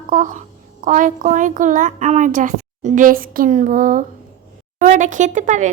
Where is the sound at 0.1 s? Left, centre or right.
Right.